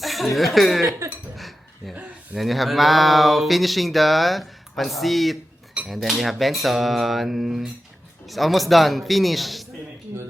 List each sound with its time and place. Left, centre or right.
0.0 s speech: centre
0.9 s a sound: right
1.4 s dishes: centre
2.3 s speech: centre